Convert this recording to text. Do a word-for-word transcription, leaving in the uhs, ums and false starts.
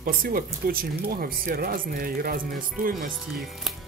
Посылок тут очень много, все разные и разные стоимости их.